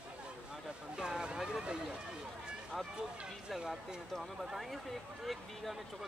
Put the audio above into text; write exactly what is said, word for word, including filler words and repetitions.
आठ आठ क्या भागीरथ भैया, आप जो बीज लगाते हैं तो हमें बताएंगे इसमें एक एक बीघा में चुकंदर।